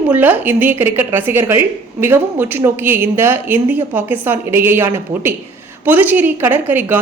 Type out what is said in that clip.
உள்ள இந்திய கிரிக்கெட் ரசிகர்கள் மிகவும் உற்று நோக்கிய இந்த இந்திய பாகிஸ்தான் இடையேயான போட்டி புதுச்சேரி கடற்கரை.